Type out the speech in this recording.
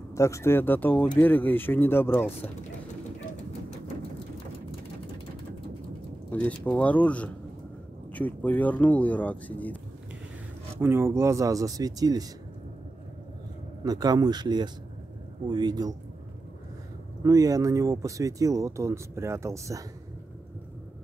Так что я до того берега еще не добрался. Здесь поворот же. Чуть повернул, и рак сидит. У него глаза засветились. На камыш лес увидел. Ну, я на него посветил, вот он спрятался.